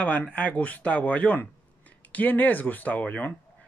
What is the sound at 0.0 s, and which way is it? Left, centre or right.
Speech, centre.